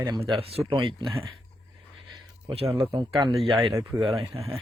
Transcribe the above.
เนี่ยมันจะทรุดลงอีกนะฮะ เพราะฉะนั้นเราต้องกั้นใหญ่ๆหน่อยเผื่ออะไรนะฮะ